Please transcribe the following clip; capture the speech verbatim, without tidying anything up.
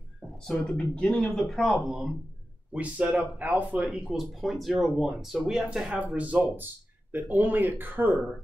So at the beginning of the problem, we set up alpha equals zero point zero one. So we have to have results that only occur.